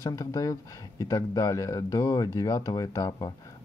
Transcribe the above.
дает и так далее до девятого этапа.